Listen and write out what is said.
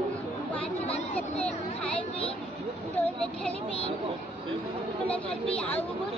ମୁଁ ଆଜି ବାଲିଯାତ୍ରାରେ ଖାଇବି, ଦୋଳିରେ ଖେଳିବି, ଦୋଳି ଖେଳିବି ଆଉ।